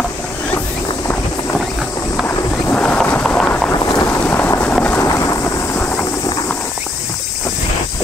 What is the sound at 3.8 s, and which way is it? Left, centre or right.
Boat, left.